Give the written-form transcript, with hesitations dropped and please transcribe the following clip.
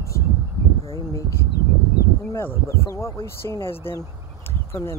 Very meek and mellow. But from what we've seen as them from them.